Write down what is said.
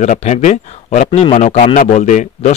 तरफ फेंक दे और अपनी मनोकामना बोल दे। दोस्तों।